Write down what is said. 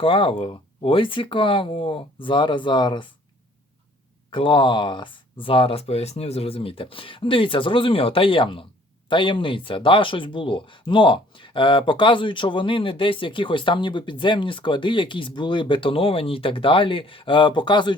Цікаво. Ой, цікаво. Зараз, зараз. Клас. Зараз поясню, зрозумійте. Ну, дивіться, зрозуміло, таємно. Таємниця, да, щось було. Но показують, що вони не десь якихось там ніби підземні склади якісь були бетоновані і так далі. Показують,